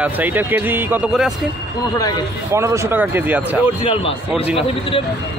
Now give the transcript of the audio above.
আচ্ছা, এটার কেজি কত করে আজকে? 1500 টাকা কেজি। 1500 টাকা কেজি। আচ্ছা, অরিজিনাল মাছ। অরিজিনাল। ভিতরে।